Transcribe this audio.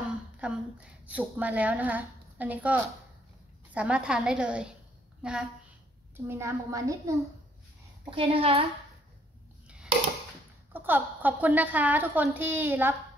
ทำสุกมาแล้วนะคะ อันนี้ก็ สามารถทานได้เลยนะคะ จะมีน้ำออกมานิดนึง โอเคนะคะ ก็ขอบคุณนะคะ ทุกคนที่รับ